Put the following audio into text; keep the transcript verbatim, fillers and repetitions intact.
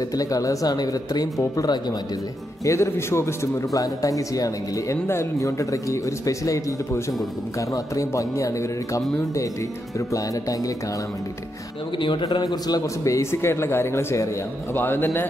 ഇതിലെ കളേഴ്സാണ് ഇവർ ഇത്രയും പോപ്പുലർ ആക്കി മാറ്റിയത്. ഏതൊരു ഫിഷ് ഹോബിസ്റ്റും ഒരു പ്ലാനറ്റ് ടാങ്ക് ചെയ്യുകയാണെങ്കിൽ എന്തായാലും നിയോൺ ടെട്രയ്ക്ക് ഒരു സ്പെഷ്യൽ ആയിട്ടുള്ളൊരു പൊസിഷൻ കൊടുക്കും. കാരണം അത്രയും ഭംഗിയാണ് ഇവരൊരു കമ്മ്യൂണിറ്റി ആയിട്ട് ഒരു പ്ലാനറ്റ് ടാങ്കിൽ കാണാൻ വേണ്ടിയിട്ട്. നമുക്ക് നിയോൺ ടെട്രനെ കുറിച്ചുള്ള കുറച്ച് ബേസിക് ആയിട്ടുള്ള കാര്യങ്ങൾ ഷെയർ ചെയ്യാം. അപ്പോൾ അവൻ തന്നെ.